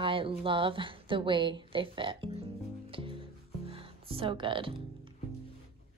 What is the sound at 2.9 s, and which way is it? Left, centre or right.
Music, right.